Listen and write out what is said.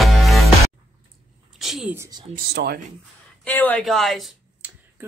Jesus, I'm starving. Anyway, guys.